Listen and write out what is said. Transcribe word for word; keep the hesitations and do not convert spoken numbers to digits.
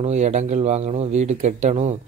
இடங்கள் வாங்கணும், வீடு கட்டணும்.